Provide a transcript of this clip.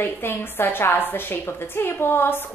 Things such as the shape of the table,